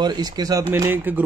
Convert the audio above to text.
और इसके साथ मैंने एक।